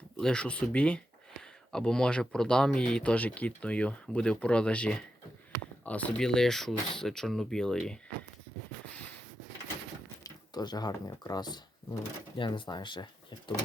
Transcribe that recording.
лишу собі. Або може продам її теж кітною, буде в продажі. А собі лишу з чорно-білої. Теж гарний окрас. Ну, я не знаю ще, як то.